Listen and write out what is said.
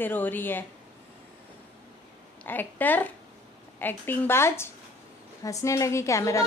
रो रही है। Actor acting बाज हंसने लगी कैमरा।